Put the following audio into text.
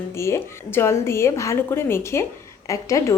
জল দিয়ে ভালো করে মেখে একটা ডো.